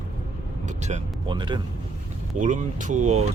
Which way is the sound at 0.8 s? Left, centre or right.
Right.